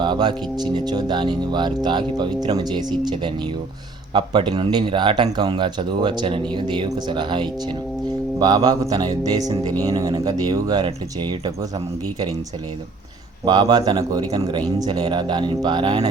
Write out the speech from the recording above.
బాబాకిచ్చినచో దానిని వారు తాకి పవిత్రము చేసి ఇచ్చెదనియు, అప్పటి నుండి నిరాటంకంగా చదువవచ్చననియు దేవుకు సలహా ఇచ్చెను. బాబాకు తన ఉద్దేశం తెలియను గనుక దేవుగారట్లు చేయుటకు అంగీకరించలేదు. బాబా తన కోరికను గ్రహించలేరా? దానిని పారాయణ.